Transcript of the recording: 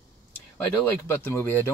What I don't like about the movie, I don't